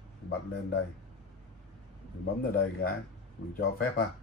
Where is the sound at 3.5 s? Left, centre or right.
Left.